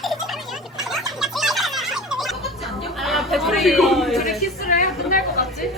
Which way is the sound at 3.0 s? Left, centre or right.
Centre.